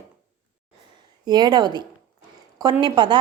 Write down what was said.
ఏడవది, కొన్ని పదాలు.